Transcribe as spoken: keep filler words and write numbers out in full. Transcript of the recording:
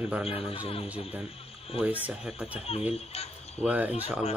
البرنامج جميل جدا ويستحق التحميل، وإن شاء الله.